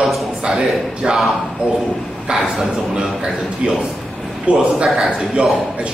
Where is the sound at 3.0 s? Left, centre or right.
Right.